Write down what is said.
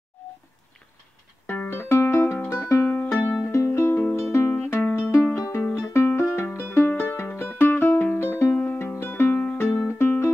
(no speech)